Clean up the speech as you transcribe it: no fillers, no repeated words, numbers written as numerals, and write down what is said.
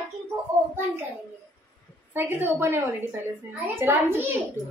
Cycle को open करेंगे। Cycle तो ओपन है ऑलरेडी पहले से, चला भी चुकी है।